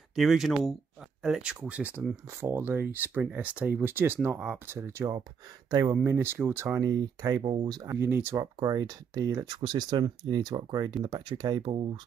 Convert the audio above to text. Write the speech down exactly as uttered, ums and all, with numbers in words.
The original electrical system for the Sprint S T was just not up to the job. They were minuscule, tiny cables. You need to upgrade the electrical system. You need to upgrade the battery cables.